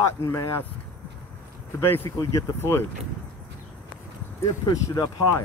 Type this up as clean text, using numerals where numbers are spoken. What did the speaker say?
Cotton mask to basically get the flue. It pushed it up higher.